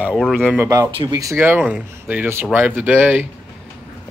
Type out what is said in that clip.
I ordered them about 2 weeks ago and they just arrived today.